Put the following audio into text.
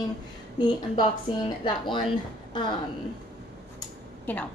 Me unboxing that one, you know.